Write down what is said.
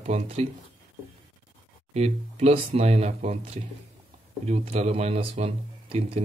Upon 3, 8 plus 9 upon 3, म्हणजे उत्तर आलं -1, 3 3.